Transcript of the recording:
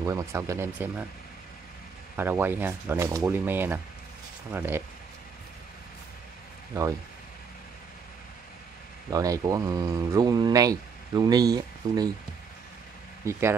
Quay mặt sau cho anh em xem ha. Paraguay ha, loại này bằng polymer nè, rất là đẹp. Rồi loại này của Rooney.